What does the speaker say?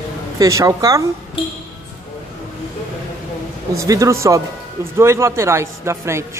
Fechar o carro. Os vidros sobem, os dois laterais da frente.